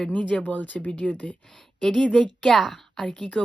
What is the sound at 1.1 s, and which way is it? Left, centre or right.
Speech, left.